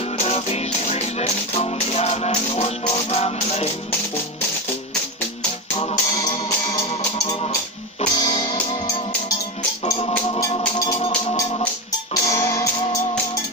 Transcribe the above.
Of easy breezing, Coney Island was for Diamond Lane.